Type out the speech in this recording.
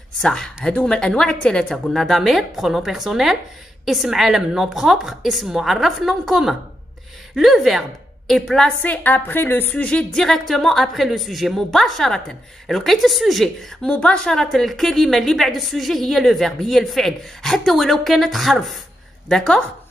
صح، هادو هما الأنواع الثلاثة. قلنا ضمير pronom personnel، اسم علم nom propre، اسم معرف nom commun. Le verbe est placé après le sujet, directement après le sujet، مباشرة. لقيت ال sujet، مباشرة الكلمة اللي بعد ال sujet هي le verbe، هي الفعل، حتى ولو كانت حرف، d'accord.